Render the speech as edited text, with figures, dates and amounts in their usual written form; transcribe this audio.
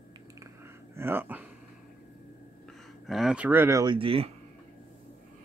Yeah. That's a red LED.